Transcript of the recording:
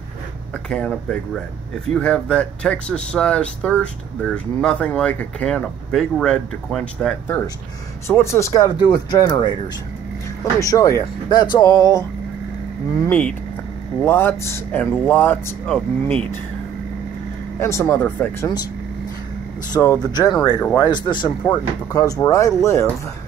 A can of Big Red. If you have that Texas-sized thirst, there's nothing like a can of Big Red to quench that thirst. So what's this got to do with generators? Let me show you. That's all meat. Lots and lots of meat. And some other fixings. So the generator, why is this important? Because where I live,